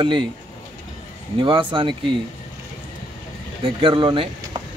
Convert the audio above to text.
నివాసానికి దగ్గరలోనే.